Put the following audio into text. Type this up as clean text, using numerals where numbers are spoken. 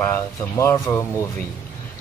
About the Marvel movie.